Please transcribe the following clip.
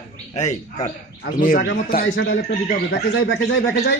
এই কাট। তুমি জায়গা মতো আইসা ডায়লগটা দিতে হবে। ব্যাকে যাই, ব্যাকে যাই, ব্যাকে যাই।